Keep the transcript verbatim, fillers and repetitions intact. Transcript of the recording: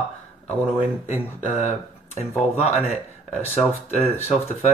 I want to in, in, uh, involve that in it, uh, self uh, self defense.